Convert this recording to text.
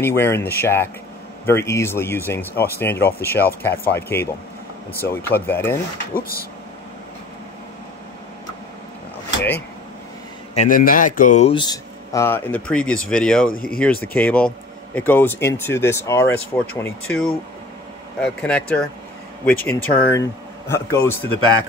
Anywhere in the shack very easily using standard off-the-shelf Cat5 cable. And so we plug that in. Oops. Okay. And then that goes, in the previous video, here's the cable. It goes into this RS-422 connector, which in turn goes to the back.